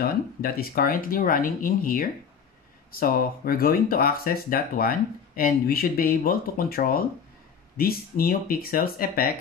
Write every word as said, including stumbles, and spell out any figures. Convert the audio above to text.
That is currently running in here. So we're going to access that one, and we should be able to control this NeoPixels effect.